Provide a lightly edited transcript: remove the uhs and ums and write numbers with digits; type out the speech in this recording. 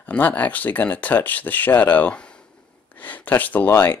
I'm not actually going to touch the shadow, touch the light.